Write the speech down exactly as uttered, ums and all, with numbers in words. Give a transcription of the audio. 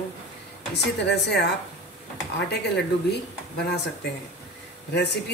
इसी तरह से आप आटे के लड्डू भी बना सकते हैं। रेसिपी।